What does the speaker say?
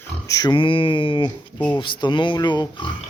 Чому повстановлював?